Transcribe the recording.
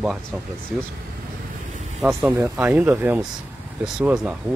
Barra de São Francisco. Nós também ainda vemos pessoas na rua.